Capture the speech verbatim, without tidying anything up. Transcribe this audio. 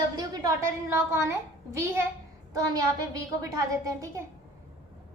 W की daughter in law कौन है? वी है, तो हम यहाँ पे वी को बिठा देते हैं, ठीक है।